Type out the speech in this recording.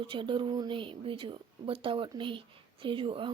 છે ડરવું નહીં. બીજું, બતાવટ નહીં. ત્રીજું.